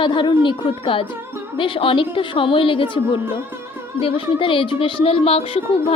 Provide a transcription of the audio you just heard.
অসাধারণ নিখুঁত কাজ, বেশ অনেকটা সময় লেগেছে বলল। দেবস্মিতার এডুকেশনাল মার্কসও খুব।